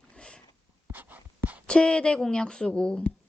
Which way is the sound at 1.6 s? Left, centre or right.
Centre.